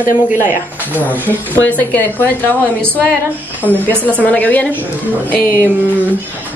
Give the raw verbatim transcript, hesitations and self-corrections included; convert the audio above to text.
Tengo que ir allá. Puede ser que después del trabajo de mi suegra, cuando empiece la semana que viene, eh,